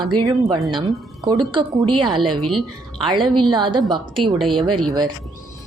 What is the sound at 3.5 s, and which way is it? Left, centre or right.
Speech, centre.